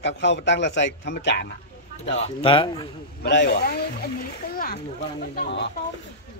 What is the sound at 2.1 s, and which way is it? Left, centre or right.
Speech, left.